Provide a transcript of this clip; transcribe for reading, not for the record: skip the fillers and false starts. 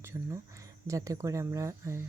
জন্য, যাতে করে আমরা।